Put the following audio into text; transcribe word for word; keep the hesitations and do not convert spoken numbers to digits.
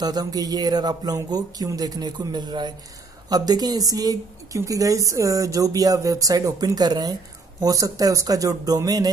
बताता हूँ कि ये एरर आप लोगों को क्यों देखने को मिल रहा है। अब देखें, इसलिए क्योंकि गाइस जो भी आप वेबसाइट ओपन कर रहे हैं, हो सकता है उसका जो डोमेन है।